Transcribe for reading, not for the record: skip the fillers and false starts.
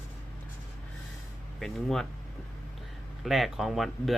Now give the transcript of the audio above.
เป็นงวด แรกของวันเดือน